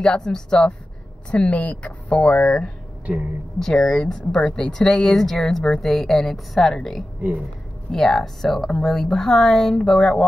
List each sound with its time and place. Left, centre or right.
0.0 s speech: centre